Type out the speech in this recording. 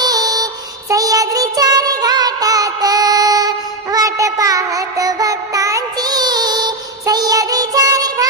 सह्याद्रीच्या रे घाटात, वाट पाहत भक्तांची सह्याद्रीच्या रे.